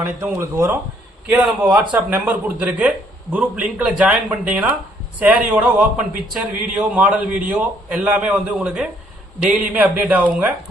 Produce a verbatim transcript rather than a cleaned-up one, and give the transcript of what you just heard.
அனைத்தும் உங்களுக்கு வரும். கீழே நம்ம வாட்ஸ்அப் நம்பர் கொடுத்துருக்கு. குரூப் லிங்க்ல ஜாயின் பண்ணிட்டீங்கன்னா சேரீயோட open picture, video, model video எல்லாமே வந்து உங்களுக்கு டெய்லியுமே அப்டேட் ஆகுங்க.